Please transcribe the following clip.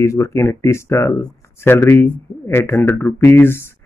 Is working in a tea stall. Salary 800 rupees.